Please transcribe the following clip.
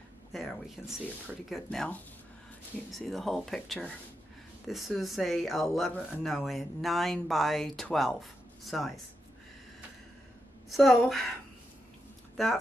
There, we can see it pretty good now. You can see the whole picture. This is a 9 by 12 size. So that.